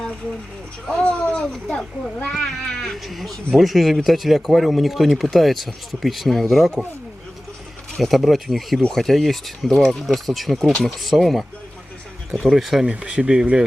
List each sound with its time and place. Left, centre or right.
0.9 s speech: left
1.6 s speech: centre
7.9 s speech: centre
12.5 s speech: centre
12.9 s speech: right